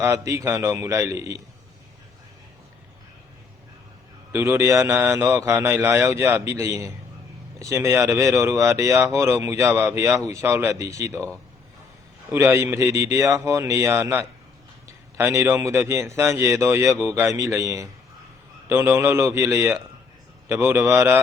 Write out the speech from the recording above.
အား သည်းခံတော်မူလိုက်လေ၏။ လူတို့တရားနာအံ့သောအခါ၌ လာရောက်ကြပြီးလျှင် အရှင်ဘုရား၊ တပည့်တော်တို့အား တရားဟောတော်မူကြပါဘုရားဟု လျှောက်လျက်သည်ရှိသော်၊ ဥဒါယီမထေရ်သည် တရားဟောနေရာ၌ ထိုင်နေတော်မူသဖြင့် ဆန်းကြယ်သောရွက်ကို ကိုင်ပြီးလျှင် တုန်တုန်လှုပ်လှုပ်ဖြစ်လျက် တပုဒ်တပါဒ